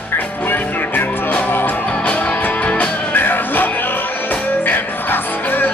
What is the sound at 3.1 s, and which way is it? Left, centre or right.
Music, left.